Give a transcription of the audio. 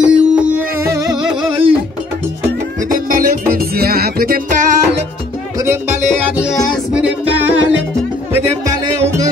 Prete m'bale Francia, prete m'bale adresse, prete m'bale.